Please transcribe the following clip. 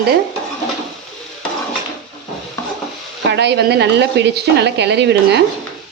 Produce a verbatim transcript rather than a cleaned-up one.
வந்து கடாய் வந்து நல்லா பிடிச்சிட்டு நல்லா கிளறி விடுங்க.